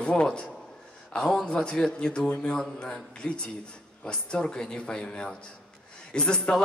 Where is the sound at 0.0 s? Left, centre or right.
Centre.